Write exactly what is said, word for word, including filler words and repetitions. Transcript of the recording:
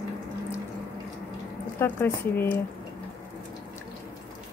Вот так красивее.